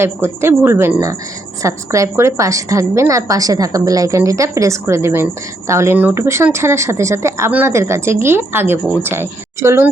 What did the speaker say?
করতে ভুলবেন না। সাবস্ক্রাইব করে পাশে থাকবেন আর পাশে থাকা বেল আইকনটিটা প্রেস করে দেবেন, তাহলে নোটিফিকেশান ছাড়ার সাথে সাথে আপনাদের কাছে গিয়ে আগে পৌঁছায়। চলুন।